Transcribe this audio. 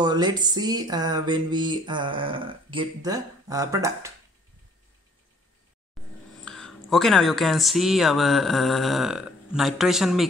Let's see when we get the product. Okay, now you can see our nitration mix.